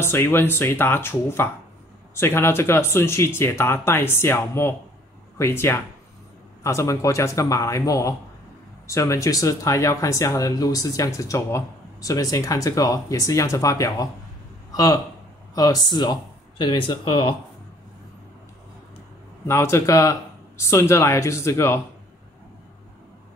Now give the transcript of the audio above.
随问随答除法，所以看到这个顺序解答带小莫回家啊，这我们国家这个马来貘哦，所以我们就是他要看下他的路是这样子走哦，所以我们先看这个哦，也是一样乘法表哦，2、2、4哦，所以这边是2哦，然后这个顺着来的就是这个哦。